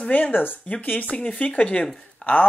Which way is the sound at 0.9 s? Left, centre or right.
Left.